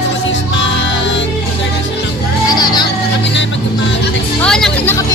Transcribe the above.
Ano? Kami na mag-text. Oh, naka.